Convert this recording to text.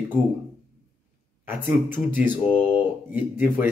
Ago, I think 2 days or day for.